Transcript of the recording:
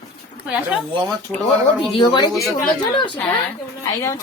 কই আসো। ও আমার ছোটবেলাকার ভিডিও করে কি সুন্দর জানো? হ্যাঁ, এই।